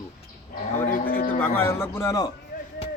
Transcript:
আবার এই ভাগো আয়ন লাগবো না।